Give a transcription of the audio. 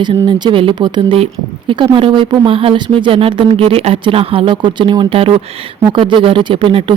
నుంచి వెళ్ళిపోతుంది. ఇక మరోవైపు మహాలక్ష్మి, జనార్దన్ గిరి, అర్చన హాల్లో కూర్చుని ఉంటారు. ముఖర్జీ గారు చెప్పినట్టు.